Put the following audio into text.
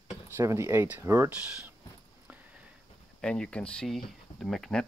78 hertz, and you can see the magnetic.